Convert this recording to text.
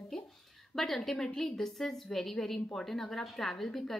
But ultimately this is very very important. अगर आप travel भी कर